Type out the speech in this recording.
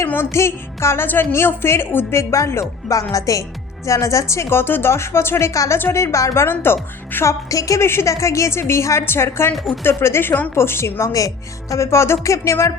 মধ্যেই কালাজ্বর নিয়েও ফের উদ্বেগ বাড়ল বাংলাতে। জানা যাচ্ছে, গত 10 বছরে কালাজ্বরের বাড়বাড়ন্ত সব থেকে বেশি দেখা গিয়েছে বিহার, ঝাড়খণ্ড, উত্তরপ্রদেশ এবং পশ্চিমবঙ্গে। তবে পদক্ষেপ নেওয়ার